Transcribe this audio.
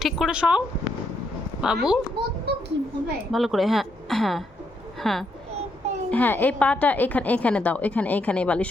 ঠিক করে সও বাবু, ভালো করে। হ্যাঁ হ্যাঁ হ্যাঁ হ্যাঁ, এই পাটা এখানে এখানে দাও, এখানে এখানে বালিশ।